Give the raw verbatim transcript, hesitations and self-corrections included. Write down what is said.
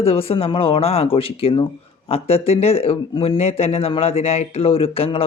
ദിവസം നമ്മൾ ഓണം ആഘോഷിക്കുന്നു. അത്തത്തിന്റെ മുന്നേ തന്നെ നമ്മളതിനായിട്ടുള്ള ഒരുക്കങ്ങളൊക്കെ.